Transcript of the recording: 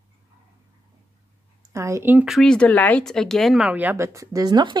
I increase the light again, Maria, but there's nothing.